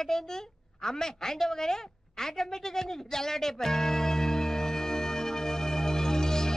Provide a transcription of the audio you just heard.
అయింది? అమ్మాయి హ్యాండ్ ఇవ్వగానే ఆటోమేటిక్గా నీకు అలవాటు అయిపోయింది.